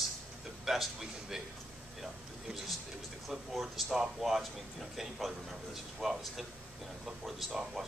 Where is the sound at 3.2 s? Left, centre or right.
Centre.